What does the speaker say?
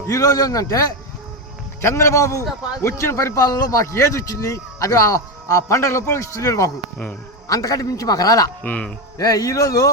ఈరోజు ఏంటంటే చంద్రబాబు వచ్చిన పరిపాలనలో మాకు ఏది వచ్చింది అది ఆ పండుగలప్పుడు ఇస్తున్నారు మాకు, అంతకంటే మించి మాకు రాలా. ఈరోజు.